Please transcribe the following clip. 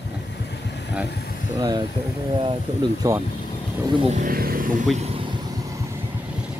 Đấy, chỗ là chỗ đường tròn, chỗ cái bùng binh.